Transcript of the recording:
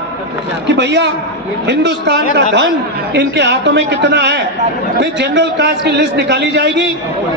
कि भैया हिंदुस्तान का धन इनके हाथों में कितना है। फिर जनरल कास्ट की लिस्ट निकाली जाएगी।